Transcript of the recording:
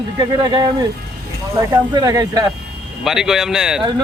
ভিক্ষা করে খাই আমি, না কাম করে খাই স্যার। বাড়ি কই আপনার?